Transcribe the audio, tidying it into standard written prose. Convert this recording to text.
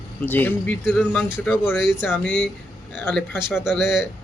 জি। ভিতরের মাংসটাও বড় হয়ে গেছে। আমি আলিফ হাসপাতালে।